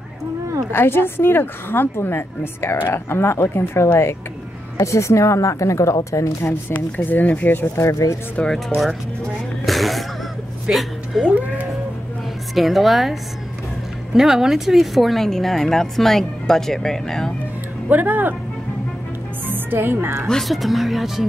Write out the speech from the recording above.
I just need a compliment mascara. I'm not looking for like, I just know I'm not gonna go to Ulta anytime soon because it interferes with our vape store tour. Vape tour? Scandaleyes? No, I want it to be $4.99. That's my budget right now. What about Stay Matte? What's with the mariachi?